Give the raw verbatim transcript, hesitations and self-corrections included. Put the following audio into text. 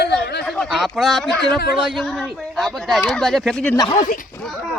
આપણા આ પિક્ચરમાં પડવા જેવું નહીં. આ બધા બાજુ ફેંકી દે, નાખો.